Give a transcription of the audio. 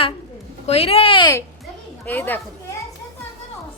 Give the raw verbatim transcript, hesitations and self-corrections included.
কই রে? এই দেখো।